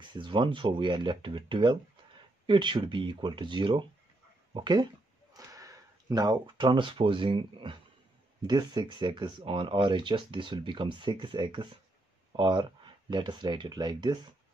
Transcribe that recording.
Is 1, so we are left with 12. It should be equal to 0. Okay, now transposing this 6x on RHS, this will become 6x, or let us write it like this.